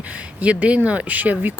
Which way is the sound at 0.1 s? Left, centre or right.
Right.